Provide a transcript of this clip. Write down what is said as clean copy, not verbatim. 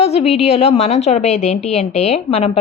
రోజు వీడియోలో మనం చూడబోయేది ఏంటి అంటే, మనం